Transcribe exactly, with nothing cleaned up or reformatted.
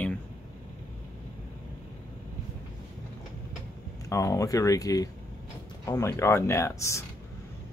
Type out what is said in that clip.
Oh, look at Riki. Oh my god, Nats.